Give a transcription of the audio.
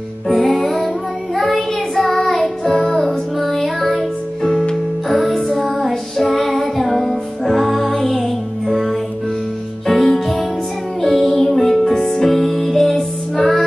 Then one night as I closed my eyes, I saw a shadow flying high. He came to me with the sweetest smile.